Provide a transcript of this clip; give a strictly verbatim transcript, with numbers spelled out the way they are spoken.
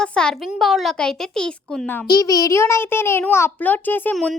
Serving బౌల్లోకి అయితే తీసుకుందాం. ఈ వీడియోనైతే నేను అప్లోడ్ చేసే ముందు.